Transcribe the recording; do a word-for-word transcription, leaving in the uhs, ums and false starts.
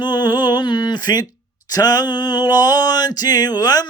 في التوراة.